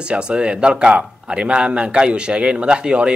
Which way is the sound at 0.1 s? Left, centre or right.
Right.